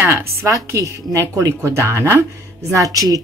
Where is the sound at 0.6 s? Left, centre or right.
Right.